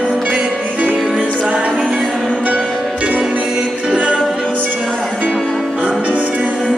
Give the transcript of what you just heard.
Baby, here as I am. Pull me close, try and understand.